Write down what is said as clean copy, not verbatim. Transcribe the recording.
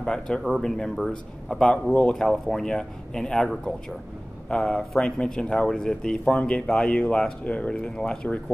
About to urban members about rural California and agriculture. Frank mentioned how, what is it, the farm gate value last, what is it, in the last year.